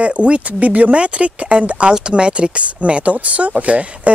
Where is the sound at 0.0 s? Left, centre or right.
Right.